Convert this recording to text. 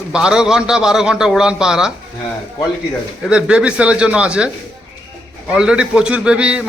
12 ঘন্টা 12 ঘন্টা ওড়ান পায়রা। হ্যাঁ, কোয়ালিটি দেখো। এদের বেবি সেলের জন্য আছে অলরেডি প্রচুর বেবি।